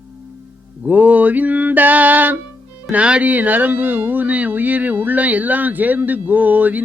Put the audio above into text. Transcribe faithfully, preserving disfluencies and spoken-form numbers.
கோவிந்தா. நாடி நரம்பு ஊனு உயிர் உள்ளம் எல்லாம் சேர்ந்து கோவிந்த.